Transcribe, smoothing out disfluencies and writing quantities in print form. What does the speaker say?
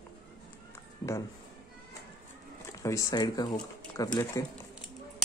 Done. अब इस side का वो कर लेते हैं।